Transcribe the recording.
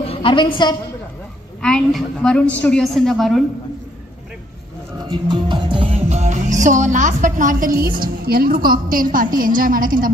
Arvind sir and Varun studios ಇಂದ Varun. So last but not the least, ಎಲ್ಲರೂ cocktail party enjoy ಮಾಡೋಕ್ಕಿಂತ.